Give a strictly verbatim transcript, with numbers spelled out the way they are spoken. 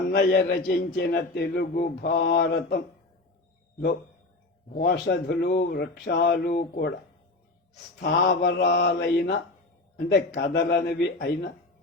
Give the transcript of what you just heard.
నన్నయ్య రచించిన తెలుగు భారతంలో ఓషధులు వృక్షాలు కూడా స్థావరాలైన, అంటే కదలనివి అయిన.